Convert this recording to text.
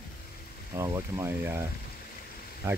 Oh, look at my